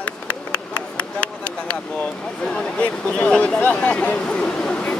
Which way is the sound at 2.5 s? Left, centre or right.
Centre.